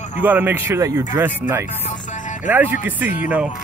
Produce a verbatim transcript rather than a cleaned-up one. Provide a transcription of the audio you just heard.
You gotta make sure that you're dressed nice. And as you can see, you know,